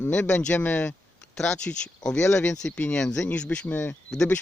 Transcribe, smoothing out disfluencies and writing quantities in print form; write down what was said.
My będziemy tracić o wiele więcej pieniędzy, niż gdybyśmy